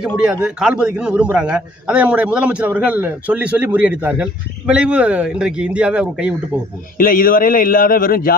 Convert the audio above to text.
முடியாது, கால் பதிக்கணும்னு விரும்புறாங்க. அதை நம்முடைய முதலமைச்சர் அவர்கள் சொல்லி சொல்லி முறியடித்தார்கள். விளைவு இன்றைக்கு இந்தியாவே அவர் கையை விட்டு போக போகுது. இல்ல, இதுவரையில இல்லாத வெறும்.